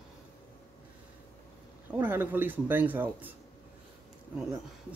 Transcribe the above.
I wonder how to leave some bangs out. I don't know.